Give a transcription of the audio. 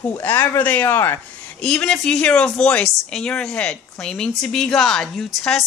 Whoever they are. Even if you hear a voice in your head claiming to be God, you test.